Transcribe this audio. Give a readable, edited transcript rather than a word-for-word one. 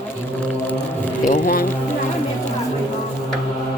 เดี๋ยวห่วง